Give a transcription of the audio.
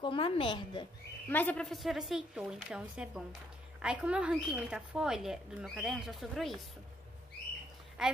Ficou uma merda. Mas a professora aceitou, então isso é bom. Aí, como eu arranquei muita folha do meu caderno, só sobrou isso. Aí